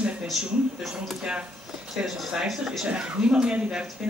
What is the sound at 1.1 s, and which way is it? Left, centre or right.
Speech, centre.